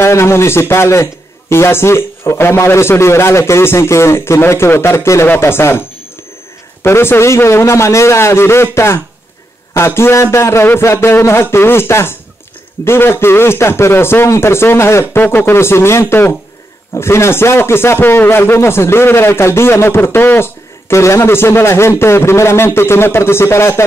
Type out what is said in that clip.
En las municipales, y así vamos a ver esos liberales que dicen que no hay que votar, qué le va a pasar. Por eso digo de una manera directa, aquí andan Raúl Flaté, unos activistas, digo activistas, pero son personas de poco conocimiento, financiados quizás por algunos líderes de la alcaldía, no por todos, que le andan diciendo a la gente primeramente que no participara de esta.